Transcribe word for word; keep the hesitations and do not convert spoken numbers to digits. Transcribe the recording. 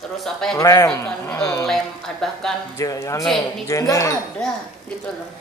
Terus apa yang Lem, dikatakan hmm. lem, bahkan J- anu, Jenny, Jenny. Nggak ada gitu loh.